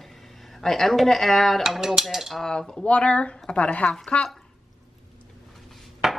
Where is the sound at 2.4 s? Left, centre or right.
Centre.